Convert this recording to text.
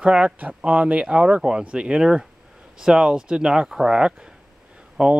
Cracked on the outer ones. The inner cells did not crack.